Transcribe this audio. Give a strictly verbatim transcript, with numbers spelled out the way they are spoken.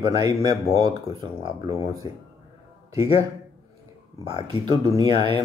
बनाई, मैं बहुत खुश हूँ आप लोगों से, ठीक है। बाकी तो दुनिया है।